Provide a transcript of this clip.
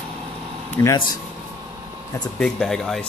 And that's a big bag of ice.